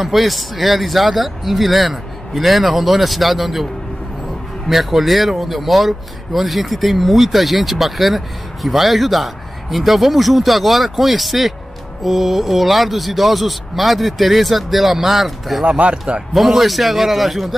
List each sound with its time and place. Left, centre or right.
0.0 s speech: centre
4.6 s speech: centre
15.6 s speech: right
16.3 s speech: centre